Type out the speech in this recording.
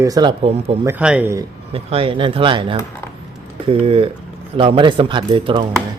คือสำหรับผมผมไม่ค่อยนั่นเท่าไหร่นะครับ คือเราไม่ได้สัมผัสโดยตรงนะ